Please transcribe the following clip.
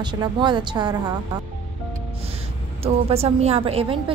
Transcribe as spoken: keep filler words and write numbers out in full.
माशाल्लाह बहुत अच्छा रहा। तो बस हम यहाँ पर इवेंट पे।